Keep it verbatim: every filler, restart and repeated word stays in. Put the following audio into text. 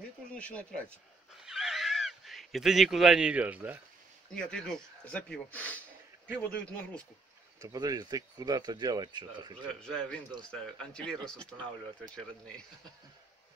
Мне это уже начинает нравиться. И ты никуда не идешь, да? Нет, иду за пивом. Пиво дает нагрузку. То подожди, ты куда-то делать что-то хотел. Вже, вже Windows е, антивірус встановлювати очередний.